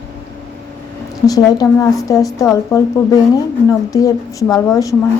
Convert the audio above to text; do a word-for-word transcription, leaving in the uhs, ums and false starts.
সেলাইটা আমরা আস্তে আস্তে অল্প অল্প ভেঙে নখ দিয়ে ভালোভাবে সমান।